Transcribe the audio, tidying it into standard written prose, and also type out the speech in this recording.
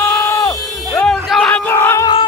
Let's go!